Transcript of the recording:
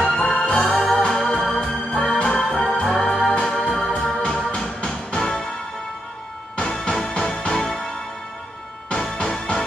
(no speech)